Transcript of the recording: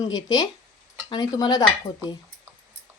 घेते आणि तुम्हाला दाखवते.